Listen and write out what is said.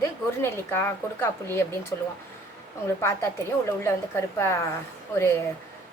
குருநெல்லிக்காய், கொடுக்கா புளி அப்படின்னு சொல்லுவோம். உங்களுக்கு பார்த்தா தெரியும். உள்ள வந்து கருப்பாக ஒரு